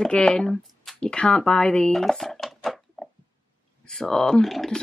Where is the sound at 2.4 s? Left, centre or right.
Centre.